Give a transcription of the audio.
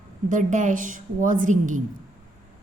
The dash was ringing.